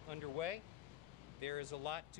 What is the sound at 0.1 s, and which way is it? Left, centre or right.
Speech, right.